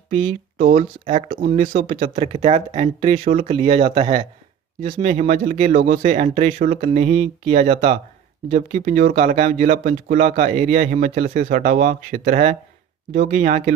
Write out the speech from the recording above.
P tolls act 1975 के तहत entry शुल्क लिया जाता है, जिसमें हिमाचल के लोगों से एंट्री शुल्क नहीं किया जाता। जबकि पिंजौर कालका एवं जिला पंचकुला का एरिया हिमाचल से सटा हुआ क्षेत्र है, जो कि यहाँ के।